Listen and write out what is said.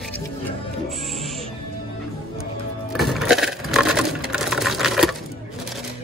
Yes.